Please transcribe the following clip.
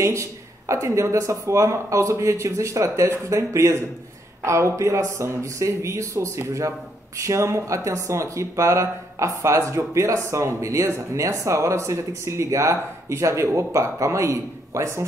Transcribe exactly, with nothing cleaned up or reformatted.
Atendendo dessa forma aos objetivos estratégicos da empresa. A operação de serviço, ou seja, eu já chamo atenção aqui para a fase de operação, beleza? Nessa hora você já tem que se ligar e já ver, opa, calma aí, quais são